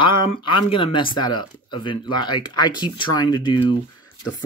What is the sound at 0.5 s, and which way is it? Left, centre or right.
Speech, centre.